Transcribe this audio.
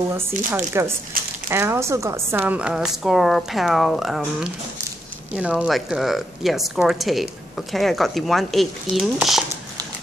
We'll see how it goes. And I also got some Scor-Pal, you know, like score tape. Okay, I got the 1/8 inch.